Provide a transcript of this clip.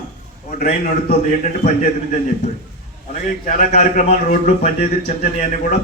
ఒక డ్రైన్ నడుస్తుంది ఏంటంటే పంచాయతీ నుంచి అని చెప్పాడు. అలాగే చాలా కార్యక్రమాలు, రోడ్లు, పంచాయతీలు చిన్న చిన్నవన్నీ కూడా.